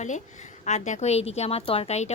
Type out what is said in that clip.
আর দেখো এইদিকে আমার তরকারিটা।